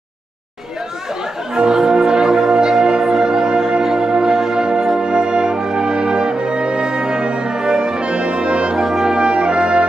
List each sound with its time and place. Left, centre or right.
1.6 s music: right
8.7 s brass instrument: centre
9.1 s brass instrument: right